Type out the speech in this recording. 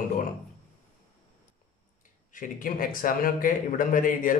കൊണ്ടുപോകണം. ശരിക്കും എക്സാമിനൊക്കെ ഇവിടം വരെ എഴുതിയാൽ.